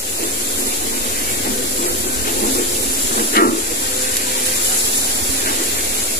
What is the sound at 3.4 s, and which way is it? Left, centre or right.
Steam, left.